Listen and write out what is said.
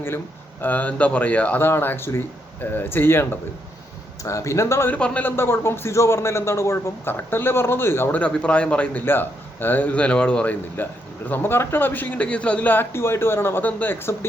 എന്താ പറയുക, അതാണ് ആക്ച്വലി ചെയ്യേണ്ടത്. പിന്നെന്താണ് അവർ പറഞ്ഞതിൽ എന്താ കുഴപ്പം? സിജോ പറഞ്ഞതിൽ എന്താണ് കുഴപ്പം? കറക്റ്റല്ലേ പറഞ്ഞത്. അവിടെ ഒരു അഭിപ്രായം പറയുന്നില്ല, ഒരു നിലപാട് പറയുന്നില്ല. ഒരു സംഭവം കറക്റ്റാണ് അഭിഷേകിന്റെ കേസിൽ. അതിൽ ആക്റ്റീവായിട്ട് വരണം. അതെന്താ അക്സെപ്റ്റ്